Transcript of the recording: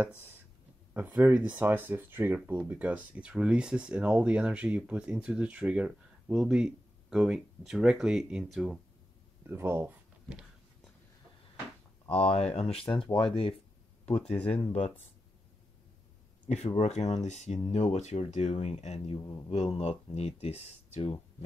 That's a very decisive trigger pull because it releases and all the energy you put into the trigger will be going directly into the valve. I understand why they've put this in, but if you're working on this, you know what you're doing and you will not need this to